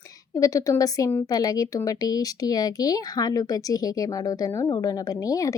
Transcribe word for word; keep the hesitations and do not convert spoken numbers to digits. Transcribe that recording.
ಇವತ್ತು ತುಂಬ ಸಿಂಪಲಾಗಿ ತುಂಬ ಟೇಸ್ಟಿಯಾಗಿ ಆಲೂ ಬಜ್ಜಿ ಹೇಗೆ ಮಾಡೋದನ್ನು ನೋಡೋಣ ಬನ್ನಿ. ಅದಕ್ಕೆ.